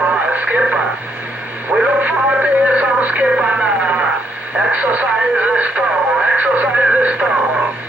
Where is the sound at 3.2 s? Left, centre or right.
Centre.